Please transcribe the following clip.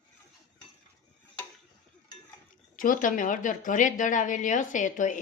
જો તમે હળદર ઘરે જ દળાવેલી હશે તો.